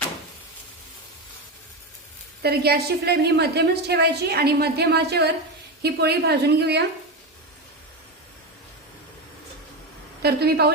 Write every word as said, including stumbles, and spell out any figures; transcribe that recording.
तर गॅसची फ्लेम ही मध्यमच ठेवायची आणि मध्यम आचेवर ही पोळी भाजून घेऊया. तर तुम्ही पाहू.